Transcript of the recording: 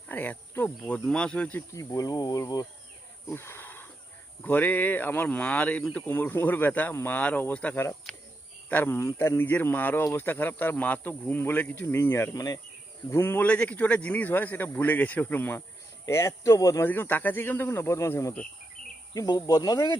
আর এত বদমাশ হয়েছে কি বলবো বলবো। উফ, ঘরে আমার মার এমনি তো কোমর কোমর ব্যথা, মার অবস্থা খারাপ, তার তার নিজের মারও অবস্থা খারাপ। তার মা তো ঘুম বলে কিছু নেই আর, মানে ঘুম বলে যে কিছু একটা জিনিস হয় সেটা ভুলে গেছে ওর মা। এত বদমাশ, কিন্তু তাকাচ্ছে কিন্তু দেখুন না বদমাশের মতো। কি বদমাশ হয়ে গেছে।